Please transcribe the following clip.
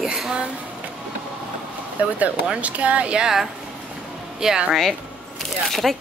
One. With the orange cat? Yeah. Yeah. Right? Yeah. Should I?